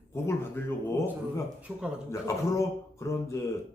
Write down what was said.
그걸 만들려고 그러니까 효과가 좀 이제 앞으로 그런 이제.